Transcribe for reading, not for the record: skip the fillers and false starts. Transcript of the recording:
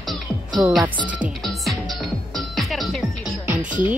Loves to dance. He's got a clear future. And he